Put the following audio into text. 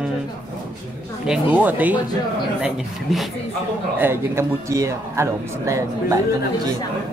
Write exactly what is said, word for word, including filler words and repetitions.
Đen đúa một tí, nhìn đây nhìn cho biết. Ê, dân Campuchia, á lộn, xin đây là những bạn Campuchia.